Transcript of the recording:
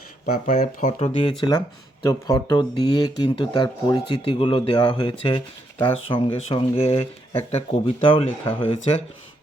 পাপায়ার photo দিয়েছিলাম, তো photo দিয়ে কিন্তু তার পরিচিতিগুলো দেওয়া হয়েছে, তার সঙ্গে সঙ্গে একটা কবিতাও লেখা হয়েছে।